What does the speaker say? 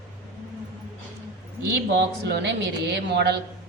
ఈ బాక్స్లోనే మీరు ఏ మోడల్.